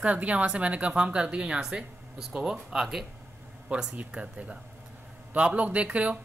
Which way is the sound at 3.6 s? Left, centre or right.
Centre.